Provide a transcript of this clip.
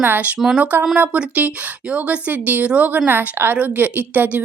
नाश, मनोकामनापूर्ती, योगसिद्धी, रोगनाश, आरोग्य इत्यादी.